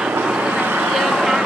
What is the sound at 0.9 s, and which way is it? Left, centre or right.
Vehicle, centre.